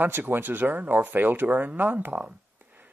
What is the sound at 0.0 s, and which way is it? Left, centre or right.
Speech, right.